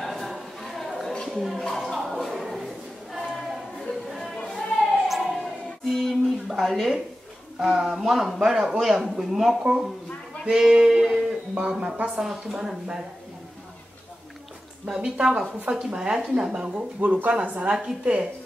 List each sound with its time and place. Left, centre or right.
0.0 s a sound: centre
1.3 s speech: centre
1.6 s choir: centre
4.5 s a sound: centre
5.0 s siren: centre
5.4 s music: centre
6.6 s a man's voice: centre
10.5 s music: centre
11.6 s a woman's voice: centre
14.9 s a woman's voice: centre
17.7 s a woman's voice: centre